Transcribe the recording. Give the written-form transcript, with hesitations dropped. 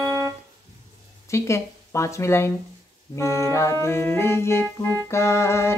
ठीक है, पांचवी लाइन, मेरा दिल ये पुकारे।